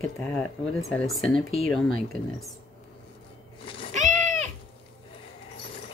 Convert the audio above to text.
Look at that. What is that, a centipede? Oh my goodness.